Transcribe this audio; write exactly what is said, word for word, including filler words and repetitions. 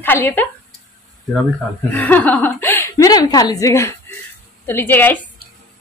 खा लिए तो तेरा भी खा लिया। मेरा भी खा लीजिएगा। तो लीजिए गाइस।